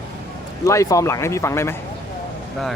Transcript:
ไล่ฟอร์มหลังให้พี่ฟังได้ไหม ได้